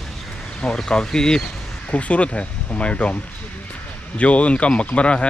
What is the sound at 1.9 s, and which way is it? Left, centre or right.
Speech, left.